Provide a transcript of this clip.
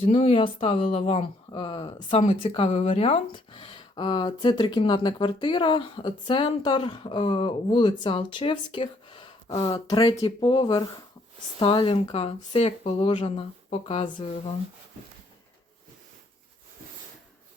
Ну, я оставила вам саме цікавий варіант. Це трикімнатна квартира, центр, вулиця Алчевських, третій поверх, Сталінка, все як положено, показую вам.